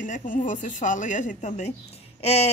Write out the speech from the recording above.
né? Como vocês falam e a gente também.